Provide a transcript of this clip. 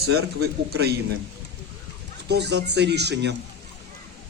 Церкви України. Хто за це рішення?